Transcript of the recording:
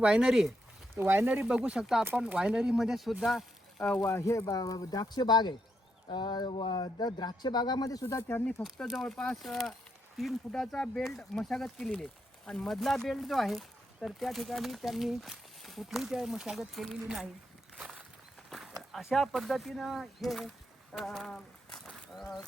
Winery आहे, तर winery बघू शकता आपण. वायनरीमध्ये सुद्धा हे द्राक्ष बाग आहे. तर द्राक्ष बागामध्ये सुद्धा त्यांनी फक्त जवळपास 3 फुटाचा बेल्ट मशागत केलेली आहे आणि मधला बेल्ट जो आहे तर त्या ठिकाणी त्यांनी कुठलीही त्या मशागत केलेली नाही. तर अशा पद्धतीनं हे.